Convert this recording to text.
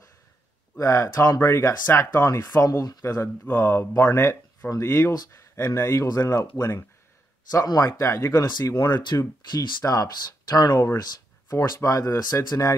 that Tom Brady got sacked on. He fumbled because of Barnett from the Eagles, and the Eagles ended up winning. Something like that. You're going to see one or two key stops, turnovers forced by the Cincinnati.